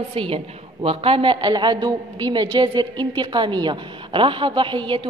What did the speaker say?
فرنسيا، وقام العدو بمجازر انتقامية راح ضحيتها.